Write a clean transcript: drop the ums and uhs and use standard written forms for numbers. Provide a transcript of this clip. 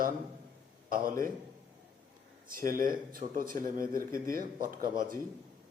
তাহলে ছোট ছেলে মেয়েদেরকে দিয়ে পটকাবাজি।